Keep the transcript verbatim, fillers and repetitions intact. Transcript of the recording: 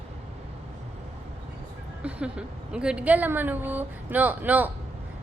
Good girl అమ్మ నువ్వు. No no.